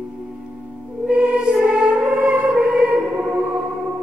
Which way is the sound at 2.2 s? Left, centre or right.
Centre.